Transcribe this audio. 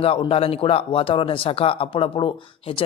ఉండాలని కూడా వాతావరణ శాఖ అప్పుడప్పుడు.